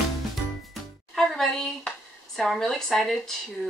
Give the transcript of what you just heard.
Hi everybody! So I'm really excited to